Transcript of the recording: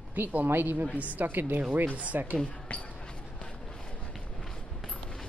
People might even be stuck in there. Wait a second.